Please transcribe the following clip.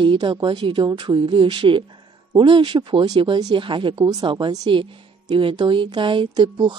一段关系中处于劣势，无论是婆媳关系还是姑嫂关系，女人都应该对不。